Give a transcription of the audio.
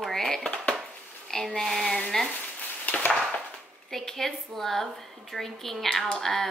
For it. And then the kids love drinking out